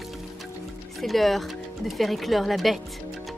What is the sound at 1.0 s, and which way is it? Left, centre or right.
Speech, centre.